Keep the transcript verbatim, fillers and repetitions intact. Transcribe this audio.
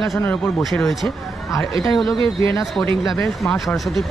সিংহাসনের ওপর বসে রয়েছে। আর এটাই হলো গিয়ে ভিয়েনা স্পোর্টিং ক্লাবের মা সরস্বতী।